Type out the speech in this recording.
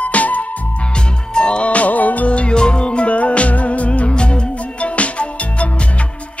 Ağlıyorum ben.